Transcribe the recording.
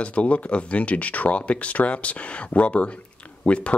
Has the look of vintage Tropic straps, rubber with